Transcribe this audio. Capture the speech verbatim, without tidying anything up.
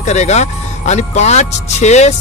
करेगा। आणि पाँच छः।